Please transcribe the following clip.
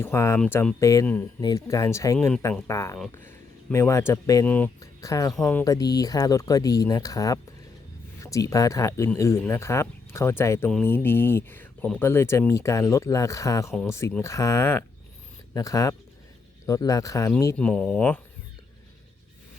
ความจำเป็นในการใช้เงินต่างๆ ไม่ว่าจะเป็นค่าห้องก็ดี ค่ารถก็ดีนะครับ จิปาถะอื่นๆนะครับ เข้าใจตรงนี้ดี ผมก็เลยจะมีการลดราคาของสินค้า นะครับ ลดราคามีดหมอ